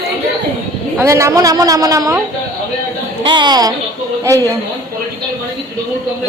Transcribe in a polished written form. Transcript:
আমাদের নামো নামো নামো নামো। হ্যাঁ, এই যে।